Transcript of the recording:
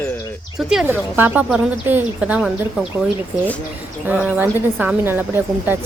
சுற்றி வந்துடுவோம். பாப்பா பிறந்துட்டு இப்போ தான் வந்திருக்கோம் கோயிலுக்கு. வந்துட்டு சாமி நல்லபடியாக கும்பிட்டாச்சு.